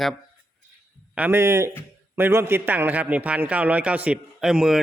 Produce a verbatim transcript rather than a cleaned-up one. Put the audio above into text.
ครับ อ่าไม่ไม่ร่วมติดตั้งนะครับนี่พันเก้าร้อยเก้าสิบเอ้ยหมื่น